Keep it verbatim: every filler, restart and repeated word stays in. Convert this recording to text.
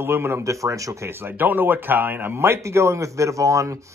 Aluminum differential cases. I don't know what kind. I might be going with Vitavon.